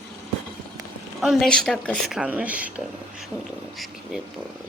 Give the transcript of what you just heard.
15 dakikası kalmış. Görmüş olduğunuz gibi burada.